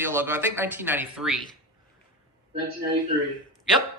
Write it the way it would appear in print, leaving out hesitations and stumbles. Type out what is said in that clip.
Logo. I think 1993. 1993. Yep.